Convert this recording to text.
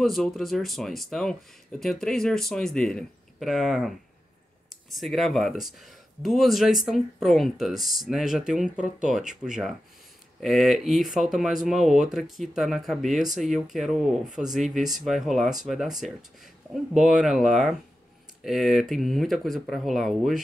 Outras versões. Então, eu tenho três versões dele para ser gravadas. Duas já estão prontas, né? Já tem um protótipo já. E falta mais uma outra que tá na cabeça e eu quero fazer e ver se vai rolar, se vai dar certo. Então, bora lá. Tem muita coisa para rolar hoje.